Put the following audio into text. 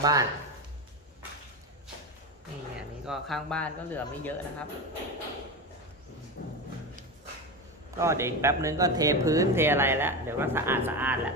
บ้าน นี่อันนี้ก็ข้างบ้านก็เหลือไม่เยอะนะครับ ก็เดี๋ยวอีกแป๊บนึงก็เทพื้นเทอะไรแล้ว เดี๋ยวก็สะอาดสะอาดแหละ